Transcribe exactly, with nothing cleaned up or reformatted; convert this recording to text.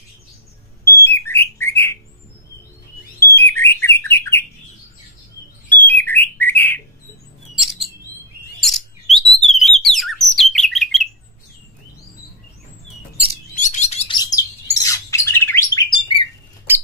(no speech)